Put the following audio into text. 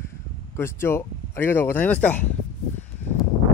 ご視聴ありがとうございました。